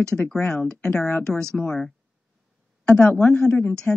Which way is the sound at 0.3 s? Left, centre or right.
Centre.